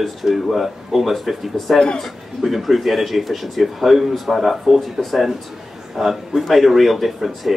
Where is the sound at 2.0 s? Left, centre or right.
Centre.